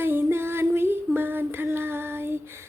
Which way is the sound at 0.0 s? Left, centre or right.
Right.